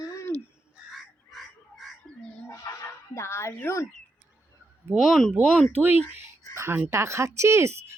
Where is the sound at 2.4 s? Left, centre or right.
Left.